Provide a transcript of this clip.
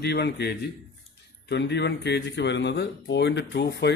21 kg, 21 kgക്ക് വരുന്നത് 0.25.